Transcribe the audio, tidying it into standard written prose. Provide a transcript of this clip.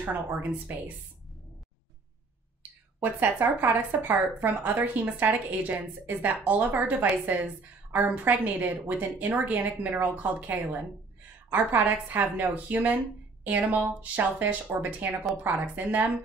Internal organ space. What sets our products apart from other hemostatic agents is that all of our devices are impregnated with an inorganic mineral called kaolin. Our products have no human, animal, shellfish, or botanical products in them.